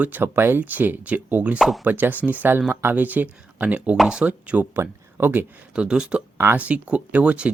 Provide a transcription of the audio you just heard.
છપાયેલ છે, જે 1950ની સાલમાં આવે છે અને 1954. ઓકે, તો દોસ્તો, આ સિક્કો એવો છે.